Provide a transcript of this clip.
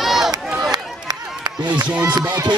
Blaze Jones, the ball carrier.